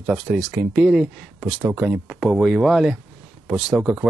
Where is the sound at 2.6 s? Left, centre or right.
Centre.